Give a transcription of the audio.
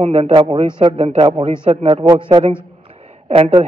Then tap on reset, then tap on reset network settings. Enter.